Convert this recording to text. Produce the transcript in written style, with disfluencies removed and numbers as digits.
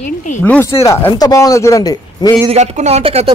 Blue చీర ఎంత బాగుందో చూడండి. మీ ఇది కట్టుకున్నామంటే కథ.